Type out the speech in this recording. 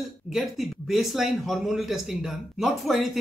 Get the baseline hormonal testing done, not for anything.